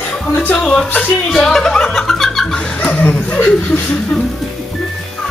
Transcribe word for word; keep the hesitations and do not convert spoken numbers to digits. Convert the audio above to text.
Поначалу вообще ничего.